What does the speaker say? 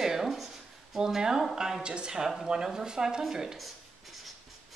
Well, now I just have 1 over 500.